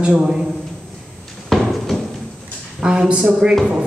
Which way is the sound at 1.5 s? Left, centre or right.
Centre.